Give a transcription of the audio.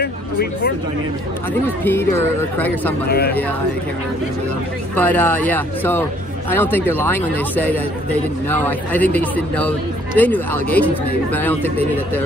A week before? I think it was Pete or Craig or somebody. Right. Yeah, I can't really remember them. But yeah, so I don't think they're lying when they say that they didn't know. I think they just didn't know. They knew allegations maybe, but I don't think they knew that there